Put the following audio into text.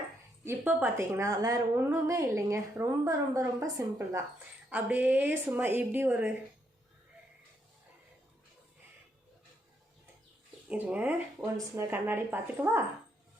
இப்போ பார்த்தீங்கன்னா வேறு ஒன்றுமே இல்லைங்க, ரொம்ப ரொம்ப ரொம்ப சிம்பிள் தான். அப்படியே சும்மா இப்படி ஒரு இருங்க, ஒன்ஸ் நான் கண்ணாடி பார்த்துக்கவா.